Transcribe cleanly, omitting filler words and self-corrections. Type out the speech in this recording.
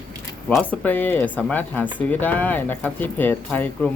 วอลสเปรย์สามารถหาซื้อได้นะครับที่เพจไทยกลุ่ม